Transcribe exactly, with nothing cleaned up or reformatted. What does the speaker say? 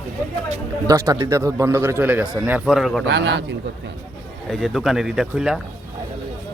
দশটার দিক দিয়ে তো বন্ধ করে চলে গেছে, নেয়ার পরের ঘটনা। না না, চিন করতে। এই যে দোকানের ইটা খুইলা।